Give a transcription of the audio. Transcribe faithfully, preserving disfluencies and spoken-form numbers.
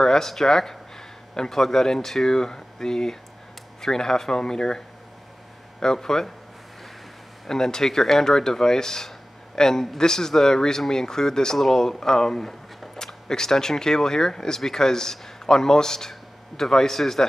R S jack and plug that into the three and a half millimeter output, and then take your Android device. And this is the reason we include this little um, extension cable here, is because on most devices that